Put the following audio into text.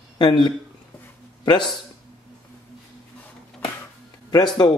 And press the